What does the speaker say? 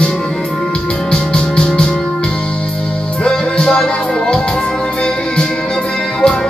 Everybody wants me to be one.